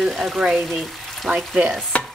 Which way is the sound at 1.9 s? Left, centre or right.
Left.